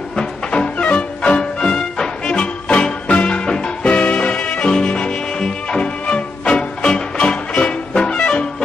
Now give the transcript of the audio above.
(no speech)